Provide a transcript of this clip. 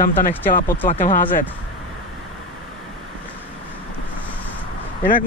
Tam ta nechtěla pod tlakem házet. Jinak.